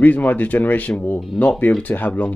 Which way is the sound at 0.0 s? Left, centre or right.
Left.